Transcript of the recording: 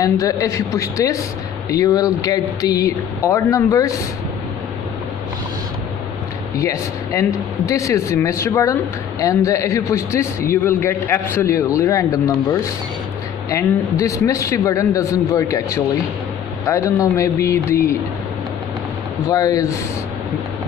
And if you push this, you will get the odd numbers. Yes, and this is the mystery button, and if you push this, you will get absolutely random numbers. And this mystery button doesn't work actually. I don't know, maybe the wire is